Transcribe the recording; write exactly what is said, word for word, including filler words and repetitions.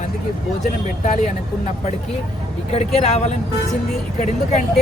మందికి భోజనం పెట్టాలి అనుకున్నప్పటికీ ఇక్కడికే రావాలనిపించింది. ఇక్కడ ఎందుకంటే.